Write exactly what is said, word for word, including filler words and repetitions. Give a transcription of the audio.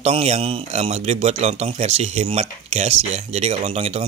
Lontong yang eh, Mas Bri buat lontong versi hemat gas ya. Jadi kalau lontong itu kan